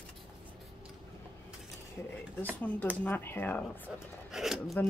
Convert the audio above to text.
Okay, this one does not have the